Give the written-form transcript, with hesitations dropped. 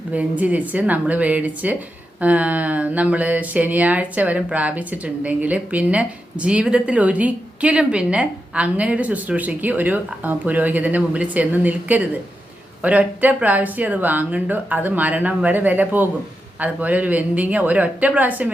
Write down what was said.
വെഞ്ചിരിച്ച് നമ്മൾ മേടിച്ച് നമ്മൾ ശനിയാഴ്ച വരെ പ്രാപിച്ചിട്ടുണ്ടെങ്കിൽ പിന്നെ ജീവിതത്തിൽ ഒരിക്കലും പിന്നെ അങ്ങനെ ഒരു ശുശ്രൂഷയ്ക്ക് ഒരു പുരോഹിതന്റെ മുമ്പിൽ ചെന്ന് നിൽക്കരുത്. ഒരൊറ്റ പ്രാവശ്യം അത് വാങ്ങണ്ടോ, അത് മരണം വരെ വില പോകും. അതുപോലെ ഒരു വെന്തിങ്ങ ഒരൊറ്റ പ്രാവശ്യം.